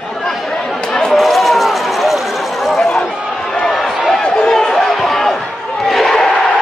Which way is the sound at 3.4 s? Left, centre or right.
Centre.